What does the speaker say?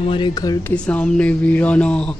हमारे घर के सामने वीराना।